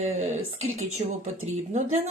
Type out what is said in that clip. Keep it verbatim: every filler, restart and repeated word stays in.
Скільки чого потрібно для